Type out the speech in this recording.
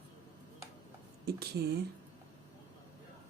2.